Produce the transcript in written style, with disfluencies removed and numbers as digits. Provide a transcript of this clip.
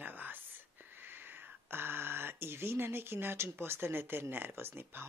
Na vas. I vi na neki način postanete nervozni, pa